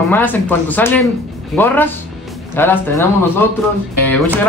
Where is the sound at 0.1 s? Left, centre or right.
Centre.